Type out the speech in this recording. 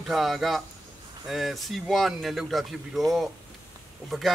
တာက စီးပွားနဲ့လုပ်တာဖြစ်ပြီးတော့ ပုဂံ။